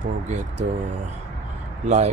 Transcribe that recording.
Forget to like.